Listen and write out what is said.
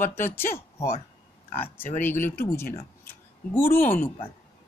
হচ্ছে হর। আচ্ছা, এবার এইগুলো একটু বুঝে নাও। গুরু অনুপাত।